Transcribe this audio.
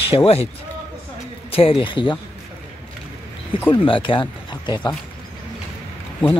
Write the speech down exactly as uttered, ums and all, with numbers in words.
شواهد تاريخية في كل مكان حقيقة. وهنا.